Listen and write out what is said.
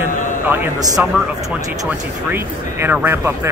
In the summer of 2023 and a ramp up there.